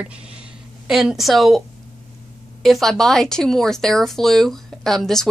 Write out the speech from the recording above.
And so if I buy two more Theraflu, this